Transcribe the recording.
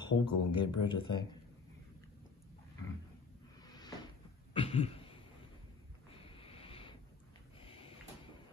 Whole Golden Gate Bridge, I think.